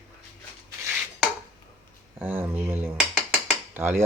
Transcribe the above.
အဲမီးမလင်းဒါလေး။